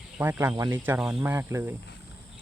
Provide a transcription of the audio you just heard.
ว่ายกลางวันนี้จะร้อนมากเลย